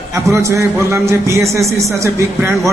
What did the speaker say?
Approach হয়ে বললাম যে BSS is such a big brand.